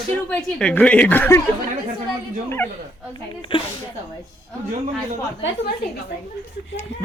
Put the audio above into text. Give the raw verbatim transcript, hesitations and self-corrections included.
रुपयाची. एक- एक- जेवण पण केलं होतं? काय तुम्हाला तेवीस तारखेपर्यंत सुट्टी आहे का?